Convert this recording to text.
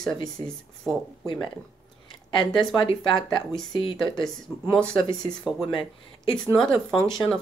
Services for women. And despite the fact that we see that there's more services for women, it's not a function of